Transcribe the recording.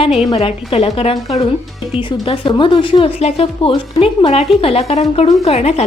मराठी कलाकारांकडून ती सुद्धा समदोषी असल्याच्या पोस्ट अनेक मराठी कलाकारांकडून करण्यात आल्या.